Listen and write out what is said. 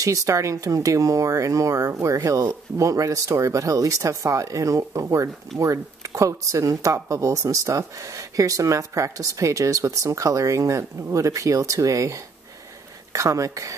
He's starting to do more and more where he'll won't write a story, but he'll at least have thought and word quotes and thought bubbles and stuff. Here's some math practice pages with some coloring that would appeal to a comic.